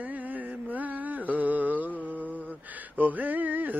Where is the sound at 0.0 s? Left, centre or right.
Right.